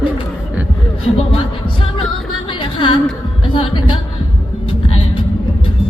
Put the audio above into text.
เขาบอกว่าชอบน้องออมมากเลยนะคะแล้วสักพักหนึ่งก็ อะไรนะ